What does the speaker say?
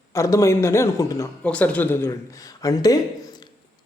అర్థమైందని అనుకుంటున్నా. ఒకసారి చూద్దాం చూడండి. అంటే.